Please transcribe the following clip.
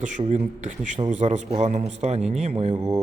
Що він технічно зараз в поганому стані. Ні, ми його.